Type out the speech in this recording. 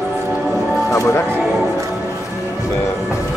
Un bon axe.